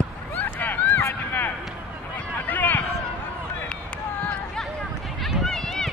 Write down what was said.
Внимательно! Подъем!